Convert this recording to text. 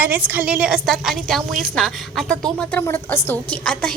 त्यानेच खाल्लेले असतात आणि त्यामुळेच ना आता तो मात्र म्हणत असतो की आता.